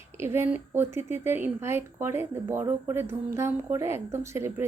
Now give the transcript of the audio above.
Even অতিথিদের invite করে, বড় করে ধুমধাম করে একদম সেলিব্রেশন।